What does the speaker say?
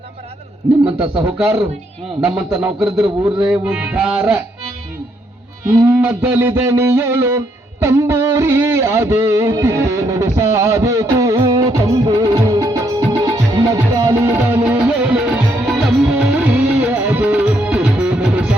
ನಿಮ್ಮಂತ ಸಾಹುಕಾರರು, ನಮ್ಮಂತ ನೌಕರಿದ್ರು ಊರೇ ಉದ್ಧಾರ. ಮದ್ದಲಿದನಿಯೋಳು ತಂಬೂರಿ ಅದೇ ತಿದ್ದೆ ನುಡಿಸಬೇಕು ತಂಬೂರಿ. ಮದ್ದಾಲಿದನಿಯೋಳು ತಂಬೂರಿ ಅದೇ ತಿದ್ದೆ.